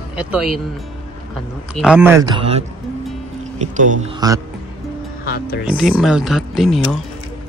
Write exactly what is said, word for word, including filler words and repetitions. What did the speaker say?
Ito in, ano? In Ah, mild hot. Ito, hot. Hotters. Hindi, mild hot din eh, oh.